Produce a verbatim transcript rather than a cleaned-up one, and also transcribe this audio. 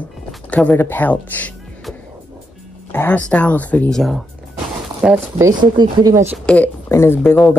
Cover the pouch. I have styles for these, y'all. That's basically pretty much it in this big old bag.